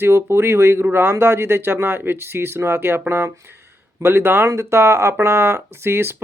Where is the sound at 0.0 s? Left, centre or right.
Right.